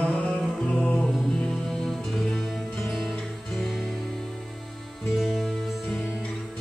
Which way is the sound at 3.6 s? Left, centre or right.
Centre.